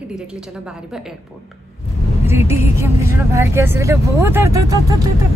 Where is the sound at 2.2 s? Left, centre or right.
Centre.